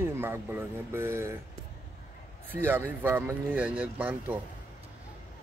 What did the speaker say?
Magblɔ nye be fi ya mi va menye ya nye gbãtɔ.